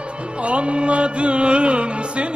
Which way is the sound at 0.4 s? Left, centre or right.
Right.